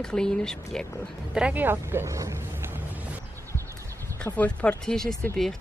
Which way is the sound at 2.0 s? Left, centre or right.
Right.